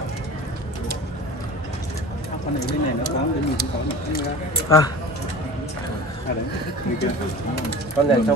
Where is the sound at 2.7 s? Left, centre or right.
Right.